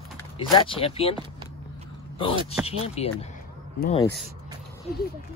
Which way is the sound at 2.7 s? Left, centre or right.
Left.